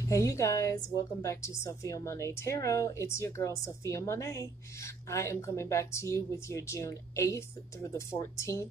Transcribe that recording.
Hey you guys, welcome back to Sophia Monae Tarot. It's your girl Sophia Monae. I am coming back to you with your June 8th through the 14th.